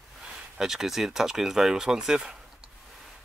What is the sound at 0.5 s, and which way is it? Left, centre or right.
Speech, centre.